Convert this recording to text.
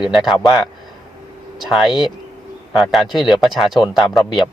นะครับว่า ใช้ การช่วยเหลือประชาชนตามระเบียบ